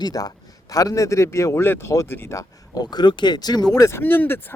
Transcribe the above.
느리다. 다른 애들에 비해 원래 더 느리다. 그렇게 지금 올해 3년.